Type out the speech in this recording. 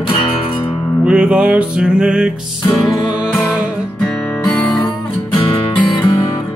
With arsenic sauce.